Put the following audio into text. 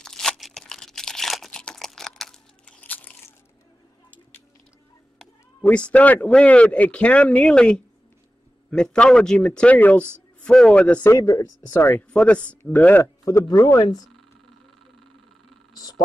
We start with a Cam Neely Mythology Materials for the Sabres. Sorry, for the Bruins.